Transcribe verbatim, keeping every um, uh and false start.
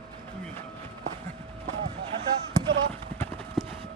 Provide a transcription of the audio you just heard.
꿈이었다. 간다. 이거 봐.